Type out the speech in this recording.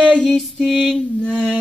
Istine.